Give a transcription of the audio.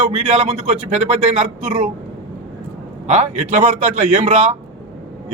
మీడియాల ముందుకు వచ్చి పెద్ద పెద్ద నరుకుతుర్రు. ఎట్లా పడితే అట్లా ఏం రా?